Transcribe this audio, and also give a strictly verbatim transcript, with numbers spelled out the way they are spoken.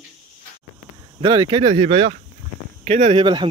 دراري كاينه الهبة، يا كاينه الهبة الحمد.